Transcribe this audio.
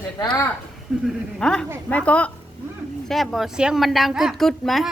ฮะ แม่โกะ แซ่บบ่ เสียงมันดังกึดๆ ไหม